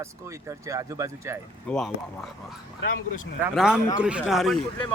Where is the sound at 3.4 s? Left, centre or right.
Centre.